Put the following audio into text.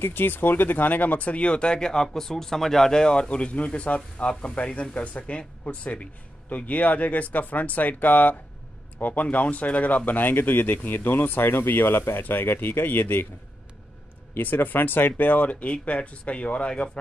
एक चीज़ खोल के दिखाने का मकसद ये होता है कि आपको सूट समझ आ जाए और ओरिजिनल के साथ आप कंपैरिजन कर सकें खुद से भी। तो ये आ जाएगा इसका फ्रंट साइड का open gown style. अगर आप बनाएंगे तो ये देखेंगे दोनों साइडों पे ये वाला पैच आएगा, ठीक है। ये देखें, ये सिर्फ फ्रंट साइड पे है और एक पैच इसका ये और आएगा।